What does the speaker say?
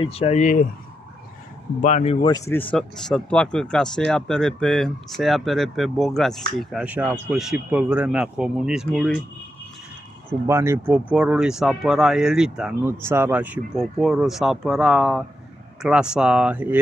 Aici e banii voștri să toacă ca să-i apere pe bogați, știi, că așa a fost și pe vremea comunismului. Cu banii poporului s-a apăra elita, nu țara și poporul, s-a apăra clasa.